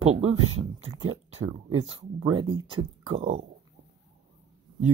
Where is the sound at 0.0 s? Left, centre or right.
Right.